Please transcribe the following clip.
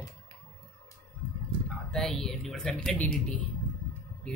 आता है ये रिवर्स करके DDT।